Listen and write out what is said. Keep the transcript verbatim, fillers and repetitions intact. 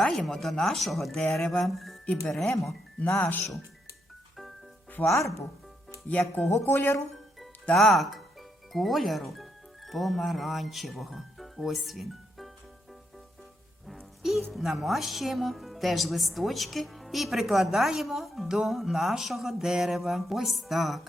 До нашого дерева і беремо нашу фарбу якого кольору? Так, кольору помаранчевого. Ось він. І намащуємо теж листочки і прикладаємо до нашого дерева. Ось так.